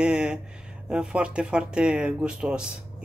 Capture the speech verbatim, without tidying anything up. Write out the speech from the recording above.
Foarte, foarte gustos.